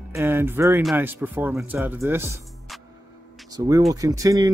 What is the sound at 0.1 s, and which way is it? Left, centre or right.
Speech, centre.